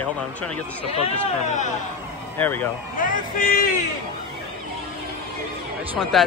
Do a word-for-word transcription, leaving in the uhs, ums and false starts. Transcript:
Hold on, I'm trying to get this to focus permanently. There we go. Murphy! I just want that.